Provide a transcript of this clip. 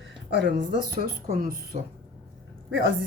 Aranızda söz konusu. Ve Aziz.